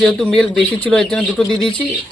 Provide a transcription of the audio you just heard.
যেহেতু মেল বেশি ছিল এর জন্য দুটো দিয়ে দিয়েছি।